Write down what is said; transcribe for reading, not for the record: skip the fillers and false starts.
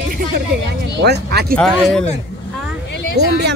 Hola, aquí está. Ah, él. Cumbia.